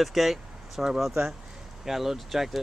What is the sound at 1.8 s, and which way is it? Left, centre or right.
Speech, centre.